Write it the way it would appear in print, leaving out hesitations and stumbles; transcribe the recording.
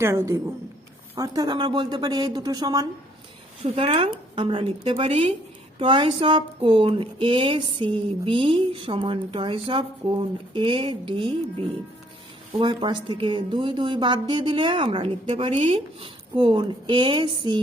এটারও দ্বিগুণ। অর্থাৎ আমরা বলতে পারি এই দুটো সমান। সুতরাং আমরা লিখতে পারি টোয়াইস অফ কোণ ACB সমান টোয়াইস অফ কোণ ADB। উভয় পাশ থেকে 2 2 বাদ দিয়ে দিলে আমরা লিখতে পারি কোণ AC।